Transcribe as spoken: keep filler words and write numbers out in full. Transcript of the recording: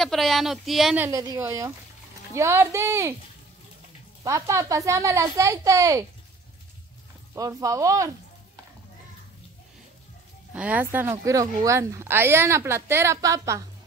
Pero ya no tiene, le digo yo. Jordi, papá, pásame el aceite. Por favor. Allá están los cuiros jugando. Allá en la platera, papá.